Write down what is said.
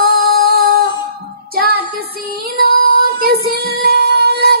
चाक सीनों के सिलने।